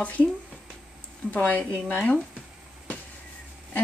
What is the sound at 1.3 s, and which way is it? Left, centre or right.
Speech, left.